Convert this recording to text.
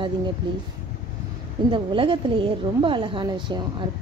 Please. இந்த உலகத்திலேயே ரொம்ப அழகான விஷயம்.